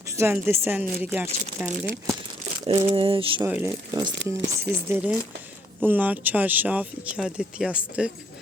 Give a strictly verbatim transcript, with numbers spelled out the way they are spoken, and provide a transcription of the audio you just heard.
Güzel desenleri gerçekten de. Ee, şöyle göstereyim sizlere. Bunlar çarşaf, iki adet yastık.